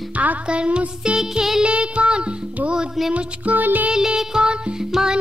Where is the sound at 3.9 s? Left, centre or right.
Centre.